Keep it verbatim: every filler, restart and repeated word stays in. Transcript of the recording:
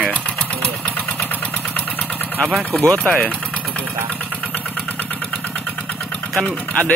Ya? Iya. Apa Kubota ya? Kubota. Kan ada.